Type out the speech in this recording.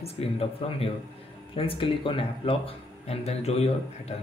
Screen lock from here. Friends, click on AppLock and then draw your pattern.